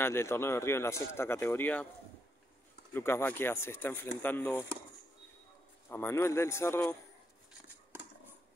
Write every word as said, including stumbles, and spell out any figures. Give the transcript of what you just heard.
Del torneo de Río en la sexta categoría. Lucas Bacchia se está enfrentando a Manuel del Cerro.